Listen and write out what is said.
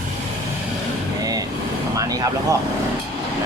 นี่ประมาณนี้ครับแล้วก็